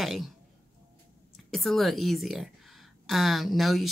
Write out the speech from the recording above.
It's a little easier. No, you